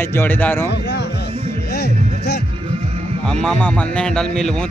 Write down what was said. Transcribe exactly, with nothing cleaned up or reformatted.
जोड़ीदार हूँ। अब मामा मन ने हैंडल मिलबू।